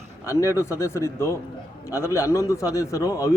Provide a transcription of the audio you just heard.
12 ಸದಸ್ಯರಿದ್ದು, ಅದರಲ್ಲಿ 11 ಸದಸ್ಯರು.